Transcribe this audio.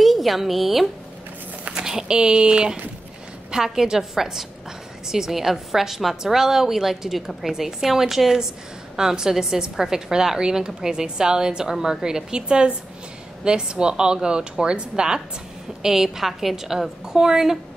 Yummy. A package of fresh mozzarella. We like to do caprese sandwiches, so this is perfect for that, or even caprese salads or margarita pizzas. This will all go towards that. A package of corn.